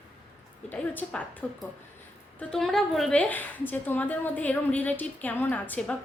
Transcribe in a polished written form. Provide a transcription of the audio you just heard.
এটাই হচ্ছে পার্থক্য। তো তোমরা বলবে যে তোমাদের মধ্যে এরম রিলেটিভ কেমন আছে বা।